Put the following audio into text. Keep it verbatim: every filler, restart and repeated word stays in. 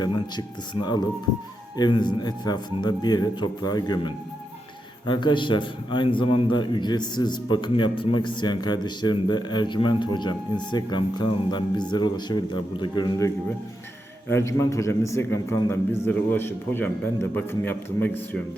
Çıktısını alıp evinizin etrafında bir yere toprağa gömün. Arkadaşlar, aynı zamanda ücretsiz bakım yaptırmak isteyen kardeşlerim de Ercüment Hocam Instagram kanalından bizlere ulaşabilirler. Burada göründüğü gibi Ercüment Hocam Instagram kanalından bizlere ulaşıp hocam ben de bakım yaptırmak istiyorum.